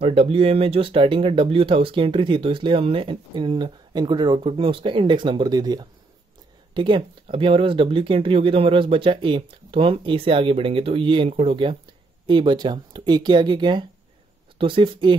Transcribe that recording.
और WA में जो स्टार्टिंग का W था उसकी एंट्री थी, तो इसलिए हमने एनकोडेड आउटपुट में उसका इंडेक्स नंबर दे दिया। ठीक है, अभी हमारे पास W की एंट्री होगी तो हमारे पास बचा A, तो हम A से आगे बढ़ेंगे, तो ये एनकोड हो गया, A बचा, तो A के आगे क्या है, तो सिर्फ A।